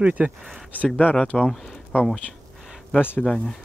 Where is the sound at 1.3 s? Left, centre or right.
Centre.